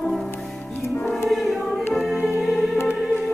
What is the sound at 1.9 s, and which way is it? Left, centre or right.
Music, centre.